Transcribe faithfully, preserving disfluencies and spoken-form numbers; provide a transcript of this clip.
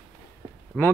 Mon